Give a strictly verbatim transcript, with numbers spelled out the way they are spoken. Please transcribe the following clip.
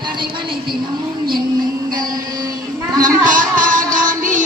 தலைவனை தினமும் எண்ணுங்கள். நம் தாத்தா காந்தி.